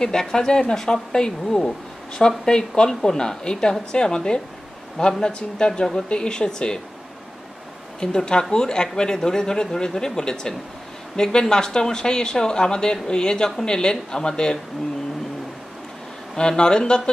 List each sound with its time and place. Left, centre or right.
0.0 s speech: left
2.9 s speech: centre
8.0 s speech: left
16.3 s speech: left